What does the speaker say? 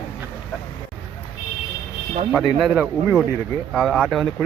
பார்த்தீங்கன்னா இதில் உமி ஓட்டி இருக்குது. ஆட்டை வந்து.